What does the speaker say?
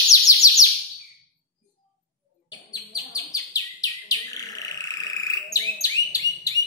(no speech)